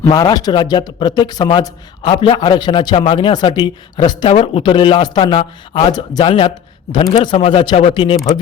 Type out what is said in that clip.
महाराष्ट्र राज्यात प्रत्येक समाज आपल्या आरक्षणाच्या मागण्यासाठी रस्त्यावर उतरलेला असताना आज जालन्यात धनगर समाजाच्या वतीने भव्य.